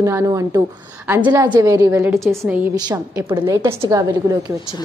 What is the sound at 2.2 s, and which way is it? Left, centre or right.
Speech, centre.